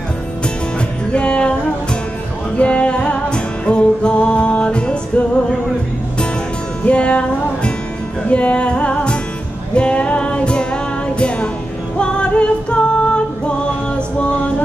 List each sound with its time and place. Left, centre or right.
1.1 s music: left
2.5 s music: left
6.8 s music: left